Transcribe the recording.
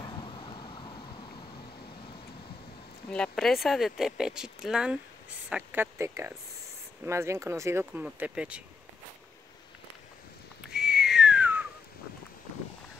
La presa de Tepechitlán, Zacatecas, más bien conocido como Tepechi.